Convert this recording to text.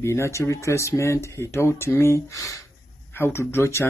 Fibonacci retracement. He taught me how to draw.